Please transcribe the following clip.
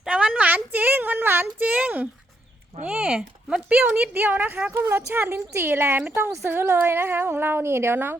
แต่มันหวานจริง มันหวานจริง นี่ มันเปรี้ยวนิดเดียวนะคะ ก็รสชาติลิ้นจี่แหละไม่ต้องซื้อเลยนะคะ ของเรานี่เดี๋ยวน้อง